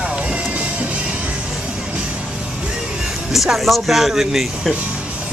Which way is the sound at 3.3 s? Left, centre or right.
Centre.